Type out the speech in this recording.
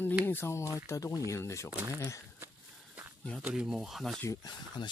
管理人さんは一体どこにいるんでしょうかね。鶏も話。